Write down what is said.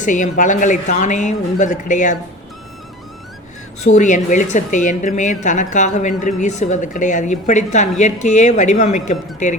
செய்யும் பழங்களை தானே உண்பது கிடையாது. சூரியன் வெளிச்சத்தை என்றுமே தனக்காகவென்று வீசுவது கிடையாது. இப்படித்தான் இயற்கையே வடிவமைக்கப்பட்டிருக்கிறது.